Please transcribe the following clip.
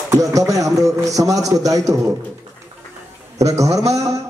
यो तपाईँ हाम्रो समाजको दायित्व हो। र घरमा।